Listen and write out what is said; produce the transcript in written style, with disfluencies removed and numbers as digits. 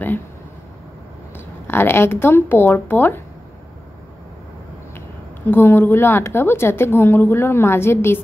আর একদম পর পর ঘুঙুরগুলো আটকাবো, যাতে ঘুঙুরগুলোর মাঝের।